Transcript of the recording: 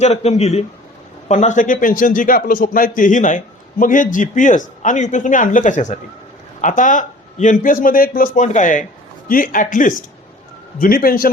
रक्कम गेली, 50% पेन्शन जी काय आपलं स्वप्न आहे तेही नाही. मग हे जीपीएस आणि युपीएस तुम्ही आणलं कशासाठी? आता एनपीएसमध्ये एक प्लस पॉईंट काय आहे की ॲटलिस्ट जुनी पेन्शन.